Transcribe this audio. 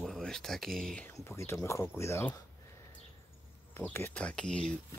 Está aquí un poquito mejor cuidado, porque está aquí.